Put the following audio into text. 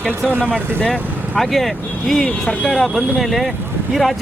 ಕೆಲಸವನ್ನು ಮಾಡ್ತಿದೆ. ಹಾಗೆ ಈ ಸರ್ಕಾರ ಬಂದ ಮೇಲೆ ಈ ರಾಜ್ಯ.